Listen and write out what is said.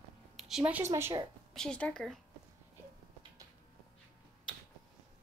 She matches my shirt. She's darker.